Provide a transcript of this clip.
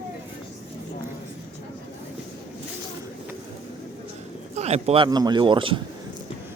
А і повернемо ліворуч.